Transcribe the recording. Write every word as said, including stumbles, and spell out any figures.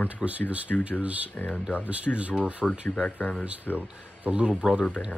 Went to go see the Stooges, and uh, the Stooges were referred to back then as the, the Little Brother Band.